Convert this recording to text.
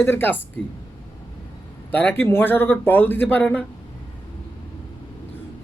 এদের কাজ কি? তারা কি মহাসড়কে টল দিতে পারে না?